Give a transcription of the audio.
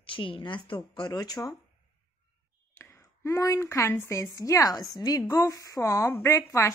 છી. નાસ્તો કરો છો? Moin Khan says, "Yes, we go for breakfast."